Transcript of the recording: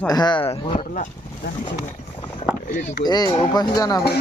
হ্যাঁ, এই ওপাশে জানা।